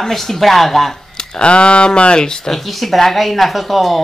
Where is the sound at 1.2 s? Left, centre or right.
Left.